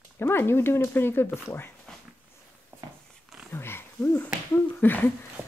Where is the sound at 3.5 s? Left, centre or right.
Left.